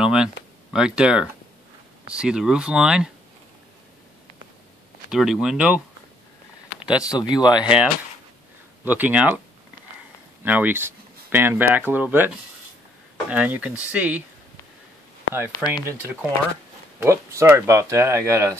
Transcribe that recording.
Gentlemen, right there. See the roof line? Dirty window. That's the view I have looking out. Now we expand back a little bit, and you can see I framed into the corner. Whoop, sorry about that. I got a